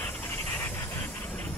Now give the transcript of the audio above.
(no speech)